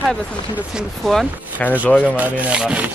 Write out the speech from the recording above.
Halbe ist nämlich ein bisschen gefroren. Keine Sorge, Marlene, mache ich.